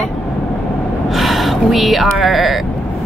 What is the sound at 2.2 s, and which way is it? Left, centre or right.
Speech, centre.